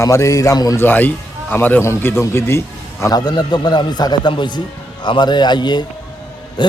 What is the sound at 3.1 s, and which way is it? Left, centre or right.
A man's voice, left.